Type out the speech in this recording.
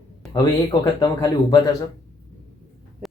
હવે એક વખત તમે ખાલી ઊભા થશો.